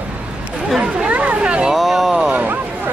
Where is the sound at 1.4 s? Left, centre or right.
Right.